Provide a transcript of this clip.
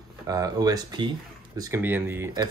OSP. This can be in the